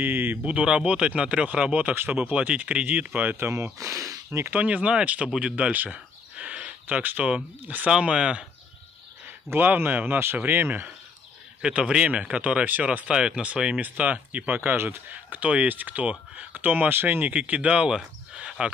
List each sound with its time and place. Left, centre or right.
0.0 s speech: right
0.4 s speech: centre
3.3 s speech: right
4.5 s speech: right
5.4 s a sound: right
7.2 s speech: right
9.5 s speech: right
11.6 s speech: centre
13.1 s speech: centre; by 17.3 s right
17.3 s speech: right